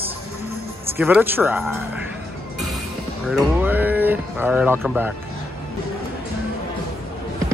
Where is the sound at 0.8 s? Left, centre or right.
Centre.